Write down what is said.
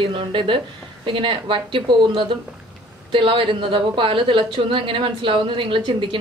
ചെയ്യുന്നുണ്ട്. ഇത് ഇങ്ങനെ വറ്റി പോകുന്നതും തിള വരുന്നത്. അപ്പോൾ പാല് തിളച്ചു എന്ന് എങ്ങനെ മനസ്സിലാവുന്നത് നിങ്ങൾ ചിന്തിക്കും.